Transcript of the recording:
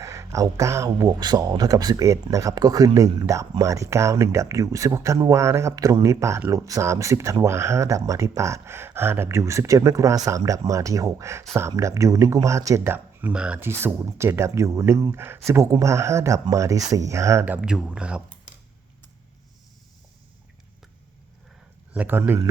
เอา 9 บวก 2 เท่ากับ 11 นะครับ ก็คือ 1 ดับมาที่ 9 1 ดับอยู่ 16 ธันวานะครับ ตรงนี้8หลุด 30 ธันวา 5 ดับมาที่ 8 5 ดับอยู่ 17 มกรา3ดับมาที่ 6 3 ดับอยู่ 1 กุมภา7ดับมาที่ 0 7 ดับอยู่ 1 16 กุมภา5ดับมาที่ 4 5 ดับอยู่นะครับ แล้วก็ 1